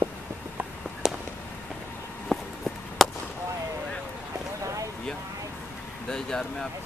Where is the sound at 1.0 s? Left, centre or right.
Centre.